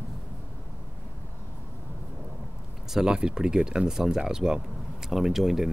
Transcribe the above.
So life is pretty good, and the sun's out as well. And I'm enjoying doing